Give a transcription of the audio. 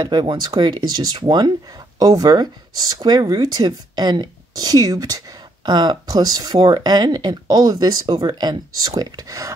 By 1 squared is just 1 over square root of n cubed plus 4n, and all of this over n squared.